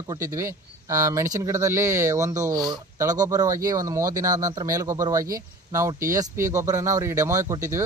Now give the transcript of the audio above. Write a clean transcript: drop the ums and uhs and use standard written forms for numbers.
ಕೊಟ್ಟಿದ್ವಿ. ಮೆಣಸಿನ ಗಿಡದಲ್ಲಿ ಒಂದು ತಳಗೊಬ್ಬರವಾಗಿ, ಒಂದು 30 ದಿನ ಆದ ನಂತರ ಮೇಲ್ಗೊಬ್ಬರವಾಗಿ ನಾವು TSP ಗೊಬ್ಬರನ ಅವರಿಗೆ ಡೆಮೋ ಕೊಟ್ಟಿದ್ವಿ.